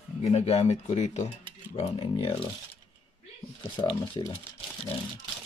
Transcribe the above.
Ginagamit ko rito, brown and yellow. Magkasama sila. Yan.